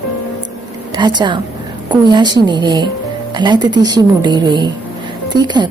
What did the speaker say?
ဒါကြောင့်ကိုရရှိနေတဲ့အလိုက်တသိရှိမှုလေးတွေသည်းခံ။